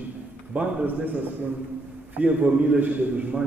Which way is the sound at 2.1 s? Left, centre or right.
Right.